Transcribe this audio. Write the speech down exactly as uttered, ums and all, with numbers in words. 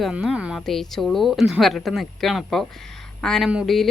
വന്ന് അമ്മ തേച്ചോളൂ എന്ന് പറഞ്ഞിട്ട് നിൽക്കുകയാണ്. അപ്പോൾ അങ്ങനെ മുടിയിൽ.